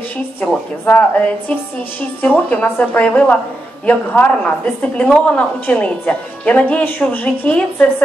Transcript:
6 років. За ці всі 6 років вона себе проявила як гарна, дисциплінована учениця. Я надію, що в житті це все.